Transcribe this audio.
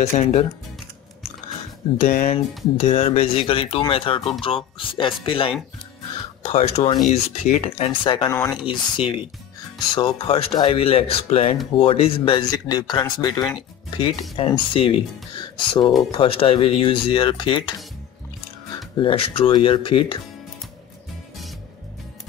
Enter. Then there are basically two methods to draw spline. First one is fit and second one is CV. So first I will explain what is basic difference between fit and CV. So first I will use here fit. Let's draw here fit.